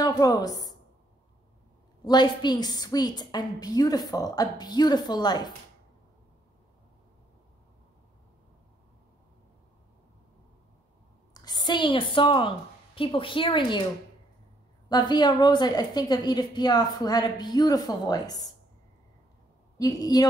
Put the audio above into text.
En rose. Life being sweet and beautiful, a beautiful life. Singing a song, people hearing you. La Vie en Rose, I think of Edith Piaf, who had a beautiful voice. You know,